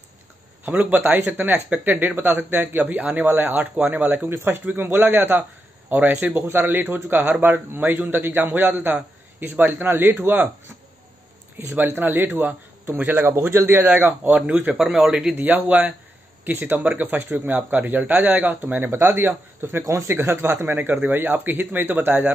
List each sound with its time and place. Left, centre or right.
0.7 s speech: right
11.5 s speech: right
14.4 s speech: right
15.3 s speech: right
19.8 s speech: right
20.1 s speech: right